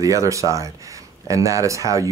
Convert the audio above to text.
The other side. And that is how you